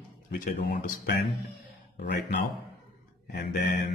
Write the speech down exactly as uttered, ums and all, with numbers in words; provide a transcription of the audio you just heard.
which I don't want to spend right now. And then